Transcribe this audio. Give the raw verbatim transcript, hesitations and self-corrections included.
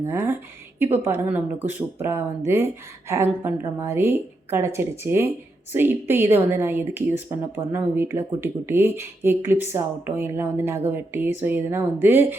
இப்போ பாருங்கள், நம்மளுக்கு சூப்பராக வந்து ஹேங் பண்ணுற மாதிரி கிடச்சிருச்சு. ஸோ இப்போ இதை வந்து நான் எதுக்கு யூஸ் பண்ண போகிறேன்னா, நம்ம வீட்டில் குட்டி குட்டி எக்லிப்ஸ் ஆகட்டும், எல்லாம் வந்து நகை வெட்டி, ஸோ எதுனா வந்து.